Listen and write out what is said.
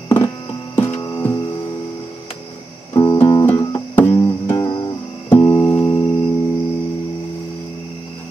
(no speech)